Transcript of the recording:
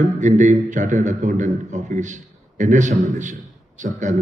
എന്റെയും chartered accountant office എന്നെ സംബന്ധിച്ച് സർക്കാരിന്.